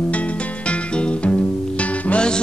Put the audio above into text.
Mais.